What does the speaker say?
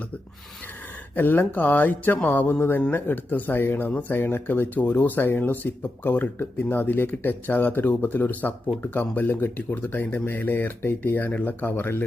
എല്ലാം കായ്ച്ച മാവുന്ന് തന്നെ എടുത്ത സയണാണ്. സയണൊക്കെ വെച്ച് ഓരോ സയണിലും sip up cover ഇട്ട് പിന്നെ അതിലേക്ക് ടച്ചാകാത്ത രൂപത്തിലൊരു സപ്പോർട്ട് കമ്പെല്ലാം കെട്ടി കൊടുത്തിട്ട് അതിന്റെ മേലെ എയർ ടൈറ്റ് ചെയ്യാനുള്ള കവറെല്ലാം.